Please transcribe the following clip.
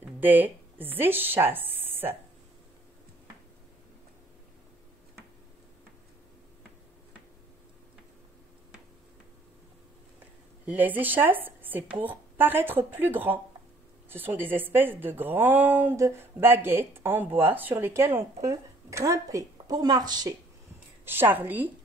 Des échasses. Les échasses, c'est pour paraître plus grand. Ce sont des espèces de grandes baguettes en bois sur lesquelles on peut grimper pour marcher. Charlie.